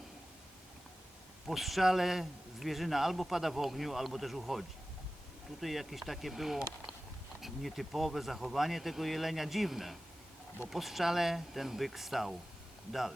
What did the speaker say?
Po strzale zwierzyna albo pada w ogniu, albo też uchodzi. Tutaj jakieś takie było nietypowe zachowanie tego jelenia, dziwne, bo po strzale ten byk stał dalej.